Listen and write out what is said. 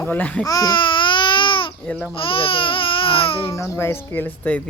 ರಂಗೋಲಿ ಹಾಕಿ ಎಲ್ಲ ಮಾಡಿರೋದು. ಹಾಗೆ ಇನ್ನೊಂದು ವಾಯ್ಸ್ ಕೇಳಿಸ್ತಾ ಇದೆ.